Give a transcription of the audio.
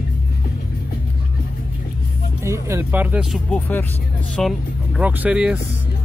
Y el par de subwoofers son Rock Series.